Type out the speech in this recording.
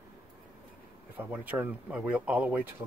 If I want to turn my wheel all the way to the